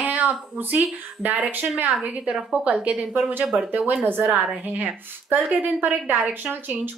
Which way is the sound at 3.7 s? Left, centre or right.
Right.